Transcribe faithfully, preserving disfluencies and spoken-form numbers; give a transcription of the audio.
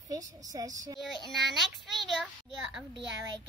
Fish session. See you in our next video of D I Y.